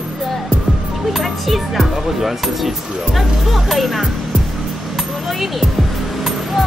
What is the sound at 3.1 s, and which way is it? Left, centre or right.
Speech, centre.